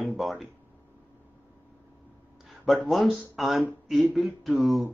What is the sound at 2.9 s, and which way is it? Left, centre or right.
Speech, centre.